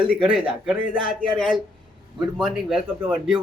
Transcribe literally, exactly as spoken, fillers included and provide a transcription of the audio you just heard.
જલ્દી ઘરે જા, ઘરે જા અત્યારે હાલ. Good morning, welcome to our new.